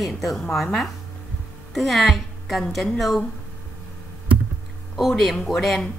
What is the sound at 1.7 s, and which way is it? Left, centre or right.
A woman's voice, centre.